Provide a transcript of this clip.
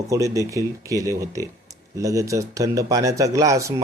पकोडे देखील केले होते. लगेचच थंड पाण्याचा ग्लास.